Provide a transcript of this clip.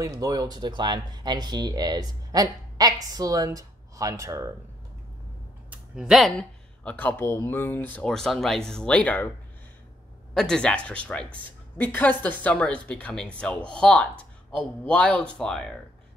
Loyal to the clan, and he is an excellent hunter. Then, a couple moons or sunrises later, a disaster strikes. Because the summer is becoming so hot, a wildfire.